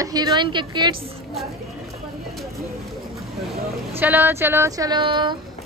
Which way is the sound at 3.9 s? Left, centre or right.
Centre.